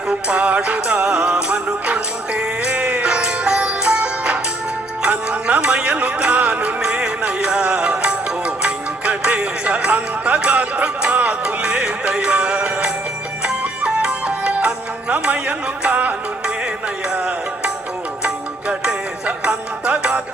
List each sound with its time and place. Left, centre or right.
0.1 s music: right
19.5 s music: right